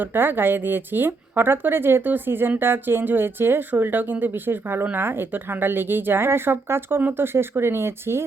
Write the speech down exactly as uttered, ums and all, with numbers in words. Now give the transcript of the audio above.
গায়ে দিয়েছি। হঠাৎ করে যেহেতু সিজনটা চেঞ্জ হয়েছে, শরীরটাও কিন্তু বিশেষ ভালো না, এই তো ঠান্ডা লেগেই যায়। প্রায় সব কাজকর্ম তো শেষ করে নিয়েছি।